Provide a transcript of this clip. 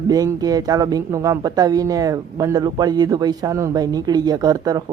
બેંકે ચાલો બેંકનું કામ પતાવીને બંડલ ઉપાડી દીધું પૈસાનું, ભાઈ નીકળી ગયા ઘર તરફ.